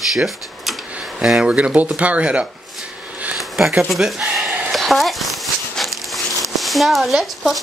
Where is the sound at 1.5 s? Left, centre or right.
Centre.